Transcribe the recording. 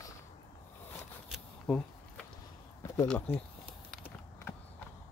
Oh, lalaki.